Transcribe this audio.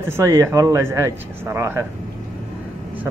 تصيح والله ازعاج صراحة.